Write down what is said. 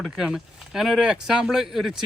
എടുക്കുകയാണ്. ഞാനൊരു എക്സാമ്പിൾ ഒരു.